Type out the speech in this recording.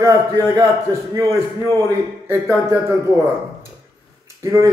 Ragazzi e ragazze, signore e signori e tanti altri ancora. Chi non è